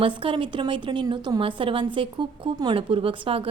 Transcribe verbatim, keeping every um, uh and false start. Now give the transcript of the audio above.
नमस्कार मित्रमैत्रिणींनो, तुम्हा सर्वांचे खूप खूप मनपूर्वक स्वागत.